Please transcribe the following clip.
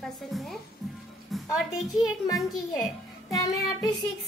पसंद है। और देखिए एक मंकी है, तो हमें यहाँ पे 6।